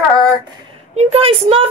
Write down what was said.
You guys love